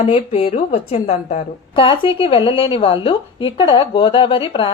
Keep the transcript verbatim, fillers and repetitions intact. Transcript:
అనే పేరు వచ్చిందంటారు. కాశీకి వెళ్ళలేని వాళ్ళు ఇక్కడ గోదావరి.